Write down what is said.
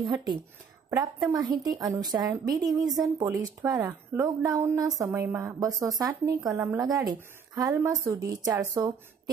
હતી. પ્રાપ્ત માહિતી અનુસાર B division police દ્વારા લોકડાઉનના સમયમાં 207ની કલમ લગાડી હાલમાં સુધી 400.